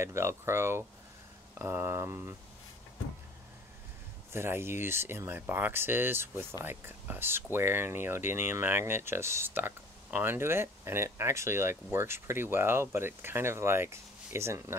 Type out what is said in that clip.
Velcro that I use in my boxes with like a square neodymium magnet just stuck onto it, and it actually like works pretty well, but it kind of like isn't